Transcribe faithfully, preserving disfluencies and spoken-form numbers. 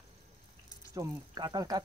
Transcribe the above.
좀 까깔.